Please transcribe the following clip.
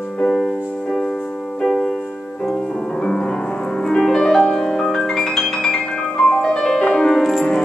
(no speech)